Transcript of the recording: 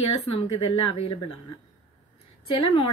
Years നമുക്കിതെല്ലാം available ആണ്. ചില